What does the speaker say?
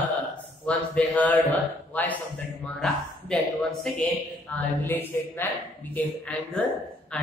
Once they heard voice of that Mara, then once again village headman became angry.